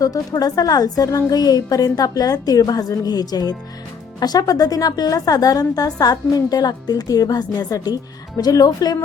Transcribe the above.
तो थोडासा लालसर रंग येईपर्यंत आपल्याला तीळ भाजून घ्यायचे आहेत. अशा पद्धतीने आपल्याला साधारणतः 7 मिनिटं लागतील तीळ भाजण्यासाठी. म्हणजे लो फ्लेम.